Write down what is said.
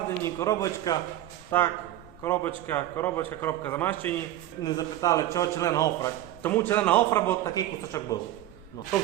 Коробочка, так, коробочка, коробочка, коробка замащені. Не запитали, чого член гофра. Тому член гофра, бо такий кусочок був. Ну.